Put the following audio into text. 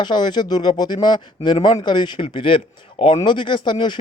আসা হয়েছে দুর্গা প্রতিমা নির্মাণকারী শিল্পীদের। অন্যদিকে স্থানীয়।